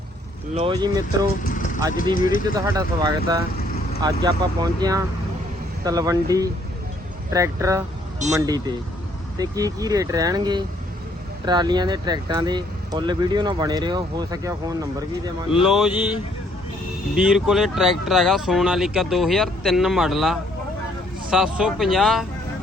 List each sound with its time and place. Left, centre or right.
0.5 s speech: centre
1.5 s vehicle: left
2.6 s speech: centre
17.2 s speech: centre